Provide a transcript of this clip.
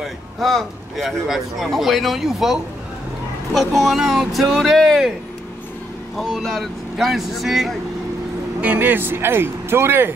Huh? Yeah, like I'm waiting on you, folks. What's going on, Tootie? Whole lot of gangster shit. And this shit. Hey, Tootie.